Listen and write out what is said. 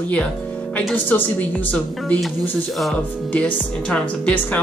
Yeah, I do still see the usage of dis in terms of discount.